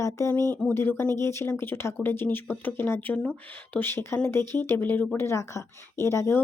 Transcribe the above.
রাতে আমি মুদি দোকানে গিয়েছিলাম কিছু ঠাকুরের জিনিসপত্র কেনার জন্য, তো সেখানে দেখি টেবিলের উপরে রাখা। এর আগেও।